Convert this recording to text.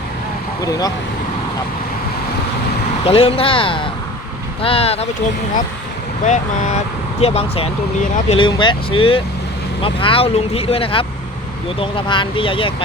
พูดถึงเนาะ ครับ อย่าลืมถ้า ท่านผู้ชมครับ แวะมาเที่ยวบางแสนชลบุรีนะครับ อย่าลืมแวะซื้อ มะพร้าวลุงทิด้วยนะครับ อยู่ตรงสะพานที่จะแยกไป